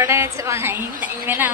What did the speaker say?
ᱵᱟᱰᱟᱭᱟ ᱪᱮ ᱵᱟᱝ, ᱤᱧ ᱢᱮᱱᱟ᱾